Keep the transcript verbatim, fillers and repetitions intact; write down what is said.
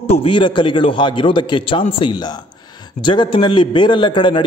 ವೀರಕಲಿಗಳು ಹಾಗಿರೋದಕ್ಕೆ ಚಾನ್ಸೇ ಇಲ್ಲ. ಜಗತ್ತಿನಲ್ಲಿ ಬೇರೆಲ್ಲ ಕಡೆ.